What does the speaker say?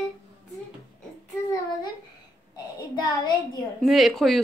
Tuzumuzu ilave ediyoruz. Ne koyuyorsun?